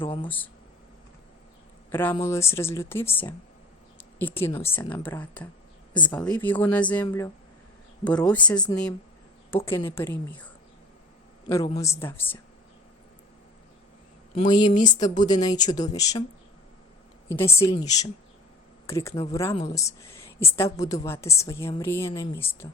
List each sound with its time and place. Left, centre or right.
0.0 s speech: centre
0.3 s speech: centre
1.9 s speech: centre
9.6 s speech: centre
11.4 s a man's voice: centre
14.3 s speech: centre
17.3 s speech: centre
19.1 s speech: left
19.6 s a woman's voice: centre